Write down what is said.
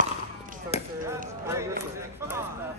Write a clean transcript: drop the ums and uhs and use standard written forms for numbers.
Sorry, sir. Your serve. Come on.